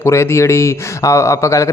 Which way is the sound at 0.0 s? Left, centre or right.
Left.